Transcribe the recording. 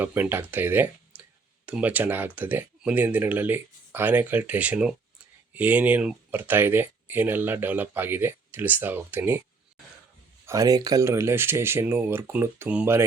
Development ಆಗ್ತಾಯಿದೆ, ತುಂಬ ಚೆನ್ನಾಗ್ತದೆ. ಮುಂದಿನ ದಿನಗಳಲ್ಲಿ ಆನೇಕಲ್ ಸ್ಟೇಷನು ಏನೇನು ಬರ್ತಾಯಿದೆ, ಏನೆಲ್ಲ ಡೆವಲಪ್ ಆಗಿದೆ ತಿಳಿಸ್ತಾ ಹೋಗ್ತೀನಿ. ಆನೇಕಲ್ ರೈಲ್ವೆ ಸ್ಟೇಷನ್ನು ವರ್ಕ್ನು ತುಂಬಾ.